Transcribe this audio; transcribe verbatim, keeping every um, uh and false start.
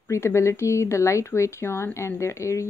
breathability, the lightweight yarn, and their airy